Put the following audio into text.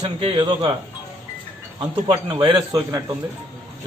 ఏదో ఒక అంతుపట్టని వైరస్ సోకినట్టుంది.